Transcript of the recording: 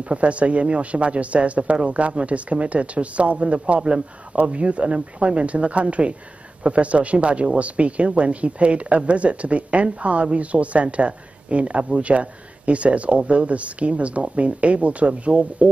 Professor Yemi Osinbajo says the federal government is committed to solving the problem of youth unemployment in the country. Professor Osinbajo was speaking when he paid a visit to the N-Power Resource Center in Abuja. He says although the scheme has not been able to absorb all